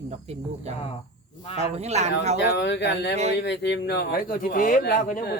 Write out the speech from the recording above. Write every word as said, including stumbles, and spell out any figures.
ดอกทิมลูกเจ้า เขาให้หลานเขา เจ้าคือกันแล้วบ่มีไปทีมเนาะ ไผก็สิทีมเราก็ยังบ่